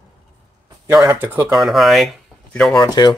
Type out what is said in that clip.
You don't have to cook on high if you don't want to.